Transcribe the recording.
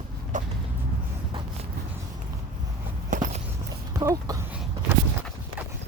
Ook.